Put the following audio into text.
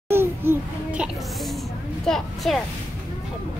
Yes.